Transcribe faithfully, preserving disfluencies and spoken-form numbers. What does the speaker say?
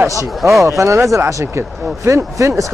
آه فأنا نازل عشان كده. فين فين.